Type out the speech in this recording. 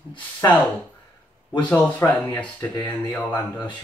Cell was all threatened yesterday in the Orlando.